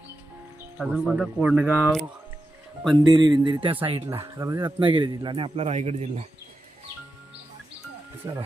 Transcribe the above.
अजून कोणता कोंडगाव, पंधेरी विंदेरी त्या साईडला, आता म्हणजे रत्नागिरी जिल्हा आणि आपला रायगड जिल्हा. चला.